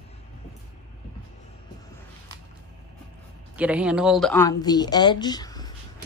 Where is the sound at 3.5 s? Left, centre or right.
Centre.